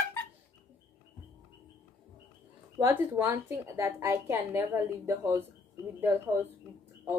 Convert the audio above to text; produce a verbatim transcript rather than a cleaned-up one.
What is one thing that I can never leave the house with the house without?